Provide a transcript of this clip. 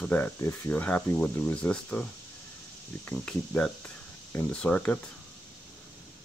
For that, if you're happy with the resistor, you can keep that in the circuit.